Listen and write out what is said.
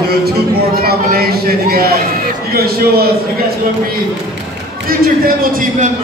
Do a two-board combination, you guys. You're gonna show us, you guys are gonna be future demo team members.